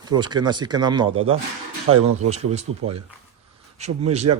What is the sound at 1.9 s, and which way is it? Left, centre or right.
Speech, right.